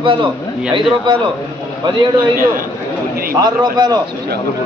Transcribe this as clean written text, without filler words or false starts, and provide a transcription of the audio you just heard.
రూపాయలు, 5 రూపాయలు, 17 5, 6 రూపాయలు.